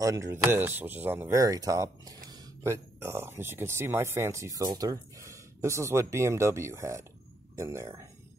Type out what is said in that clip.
under this, which is on the very top. But as you can see, my fancy filter, this is what BMW had in there.